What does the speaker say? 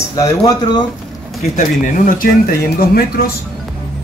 La de Waterdog, que esta viene en 1,80 y en 2 metros.